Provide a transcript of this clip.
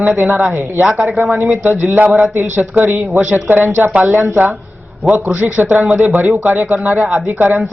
येणार आहे. या कार्यक्रमानिमित्त जिल्हाभरातील शेतकरी व शेतकऱ्यांच्या पाल्यांचा व कृषी क्षेत्रांमध्ये भरीव कार्य करणाऱ्या अधिकाऱ्यांचा.